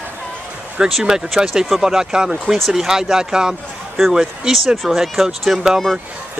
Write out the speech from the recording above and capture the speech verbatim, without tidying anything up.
Greg Shoemaker, tri state football dot com and Queen City High dot com, here with East Central head coach Tim Belmer.